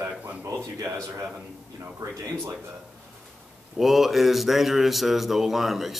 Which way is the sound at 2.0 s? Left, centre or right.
Right.